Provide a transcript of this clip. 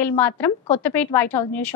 మాత్రం Kothapeta white house new.